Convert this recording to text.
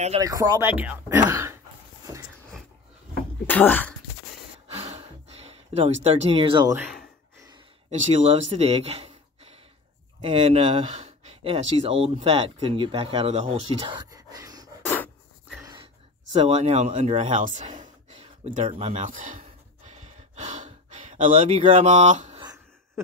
I gotta crawl back out. The dog is 13 years old, and she loves to dig. And yeah, she's old and fat, couldn't get back out of the hole she dug. So right now I'm under a house with dirt in my mouth. I love you, Grandma.